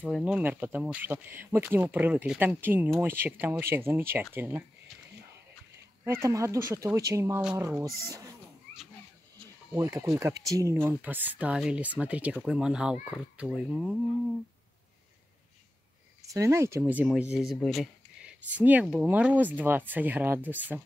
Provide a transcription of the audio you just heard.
Свой номер, потому что мы к нему привыкли. Там тенечек, там вообще замечательно. В этом году что-то очень мало роз. Ой, какую коптильню он поставили. Смотрите, какой мангал крутой. Вспоминаете, мы зимой здесь были? Снег был, мороз 20 градусов.